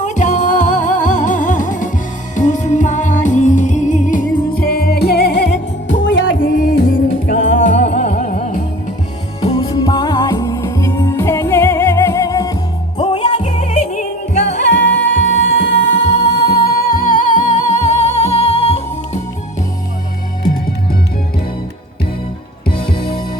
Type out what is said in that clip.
웃음만이 인생의 보약이니까. 웃음만이 인생의 보약이니까.